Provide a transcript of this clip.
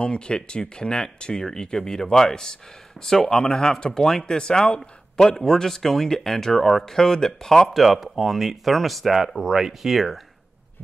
HomeKit to connect to your Ecobee device. So I'm gonna have to blank this out, but we're just going to enter our code that popped up on the thermostat right here.